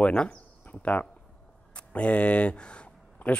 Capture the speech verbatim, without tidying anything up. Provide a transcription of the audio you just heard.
Eta e, ez.